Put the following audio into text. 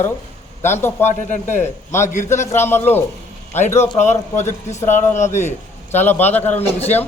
దాంతోపాటు ఏంటంటే మా గిరిజన గ్రామాల్లో hydro power project తీసుకురావడం అనేది చాలా బాధాకరమైన విషయం.